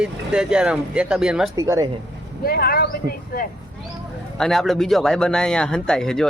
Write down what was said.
તે અત્યારે એકાબીજાને મસ્તી કરે છે અને આપણે બીજો ભાઈ બન અહીંયા હંતાય છે જો.